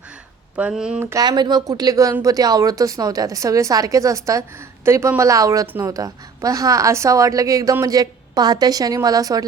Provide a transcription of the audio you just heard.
पण काय माहीत मग कुठले गणपती आवडतच नव्हते. आता सगळे सारखेच असतात तरी पण मला आवडत नव्हता. पण हा असा वाटला की एकदम म्हणजे एक पाहत्या क्षणी मला असं वाटलं.